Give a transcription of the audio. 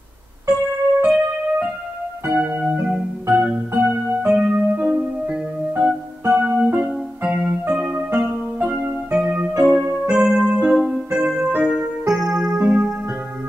(no speech)